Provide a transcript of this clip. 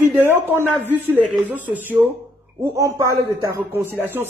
Vidéo qu'on a vue sur les réseaux sociaux où on parle de ta réconciliation.